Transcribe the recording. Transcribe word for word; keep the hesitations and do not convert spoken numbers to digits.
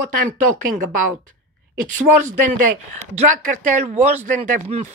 What I'm talking about. It's worse than the drug cartel, worse than the.